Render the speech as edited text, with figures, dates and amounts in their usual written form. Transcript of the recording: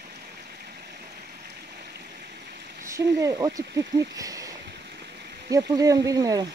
Şimdi o tip piknik yapılıyor mu bilmiyorum.